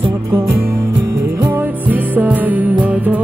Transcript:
習慣，你開始傷害到。